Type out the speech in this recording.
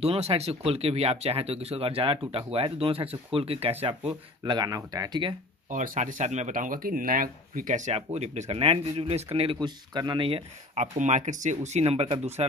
दोनों साइड से खोल के भी आप चाहें तो किसी अगर ज़्यादा टूटा हुआ है तो दोनों साइड से खोल के कैसे आपको लगाना होता है, ठीक है। और साथ ही साथ मैं बताऊंगा कि नया भी कैसे आपको रिप्लेस करना है। नया रिप्लेस करने के लिए कुछ करना नहीं है, आपको मार्केट से उसी नंबर का दूसरा।